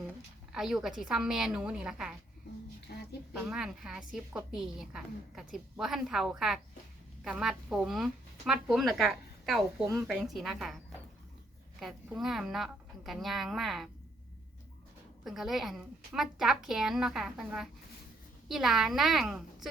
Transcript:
อายุก็สิส่ำแม่หนูนี่ล่ะค่ะ 50 ปี ประมาณ50กว่าปีค่ะ ก็สิบ่ทันเฒ่าค่ะก็มัดผม มัดผมแล้วก็เก้าผมไปจังซี่นะค่ะก็ผู้งามเนาะเพิ่นก็ย่างมาเพิ่นก็เลยมาจับแขนเนาะค่ะเพิ่นว่าอีหลานาง